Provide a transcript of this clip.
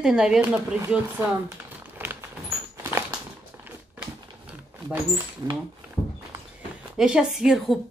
Наверное, придется... Боюсь, но... Я сейчас сверху.